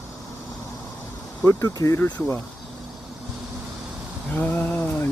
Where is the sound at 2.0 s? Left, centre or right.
Left.